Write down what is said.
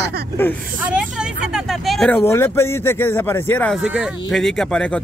Adentro dice tatatero. Pero vos le pediste que desapareciera, así que pedí que aparezca.